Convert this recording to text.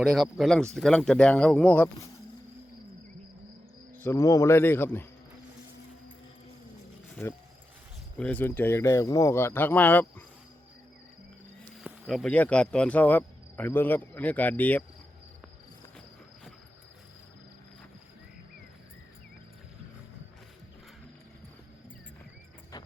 เลยครับกำลังจะแดงครับบักโม่ครับ สวนโม่มาเลยเลยครับนี่ ครับ ผู้ใดสนใจอยากได้บักโม่ก็ทักมาครับ ก็บรรยากาศตอนเช้าครับให้เบิ่งครับบรรยากาศดีครับ